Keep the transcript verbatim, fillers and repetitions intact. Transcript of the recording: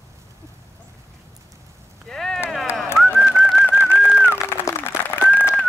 Yeah.